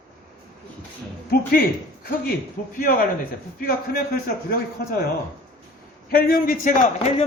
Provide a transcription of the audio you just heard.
부피, 크기, 부피와 관련돼 있어요. 부피가 크면 클수록 부력이 커져요. 헬륨 기체가 헬륨.